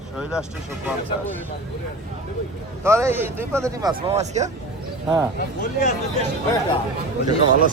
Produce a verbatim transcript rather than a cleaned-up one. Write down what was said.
শৈল আটশো পঞ্চাশ। তাহলে এই দুই পাতাটি মাছ মামা আজকে? হ্যাঁ। ভালো।